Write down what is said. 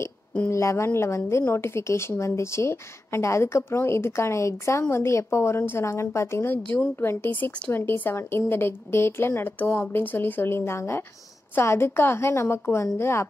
11இல் வந்து நோட்டிஃபிகேஷன் வந்துச்சு. அண்ட் அதுக்கப்புறம் இதுக்கான எக்ஸாம் வந்து எப்போ வரும்னு சொன்னாங்கன்னு பார்த்தீங்கன்னா ஜூன் 26, 27 இந்த டேட்டில் நடத்துவோம் அப்படின்னு சொல்லியிருந்தாங்க. ஸோ அதுக்காக நமக்கு வந்து